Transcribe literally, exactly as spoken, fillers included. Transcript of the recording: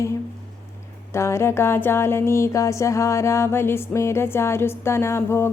താരകാചാലനീകാശഹാരാവലിസ്മേരചാരുസ്തനാഭോഗ.